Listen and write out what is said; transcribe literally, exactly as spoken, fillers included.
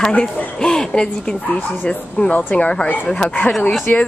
Guys. And as you can see, she's just melting our hearts with how cuddly she is.